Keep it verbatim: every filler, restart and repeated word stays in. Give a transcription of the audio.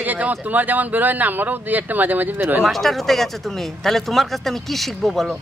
যেমন তোমার যেমন বেরোয় না, আমারও দুই একটা মাঝে মাঝে বেরোয়। মাস্টার হতে গেছো তুমি, তাহলে তোমার কাছ থেকে আমি কি শিখবো বলো?